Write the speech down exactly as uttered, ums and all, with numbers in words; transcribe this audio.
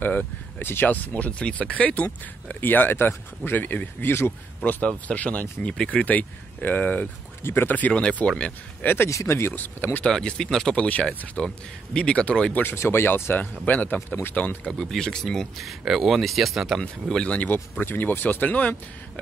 Сейчас может слиться к хейту, и я это уже вижу просто в совершенно неприкрытой э, гипертрофированной форме. Это действительно вирус, потому что действительно что получается, что Биби, который больше всего боялся Беннета, потому что он как бы ближе к нему, он, естественно, там вывалил на него, против него все остальное.